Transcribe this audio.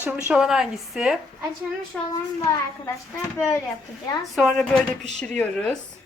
Açılmış olan hangisi? Açılmış olan bu arkadaşlar. Böyle yapacağız. Sonra böyle pişiriyoruz.